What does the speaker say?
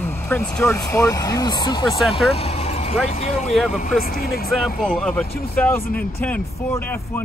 Prince George Ford Used Supercenter. Right here we have a pristine example of a 2010 Ford F-1.